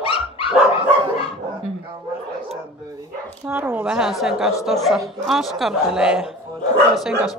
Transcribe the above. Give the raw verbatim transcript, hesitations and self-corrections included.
Taru vähän sen kanssa tuossa askartelee. Sen kanssa.